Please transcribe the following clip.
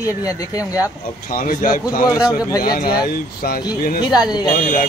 ये भी है, देखे होंगे आप। अब थामे जाए, खुद बोल रहे होंगे भैया जी कि फिर आ जाइएगा।